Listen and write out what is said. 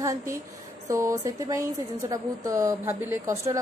ନାହାନ୍ତି। ସୋ ସେଥିପାଇଁ ସେ ଜିନିଷଟା ବହୁତ ଭାବିଲେ କଷ୍ଟ।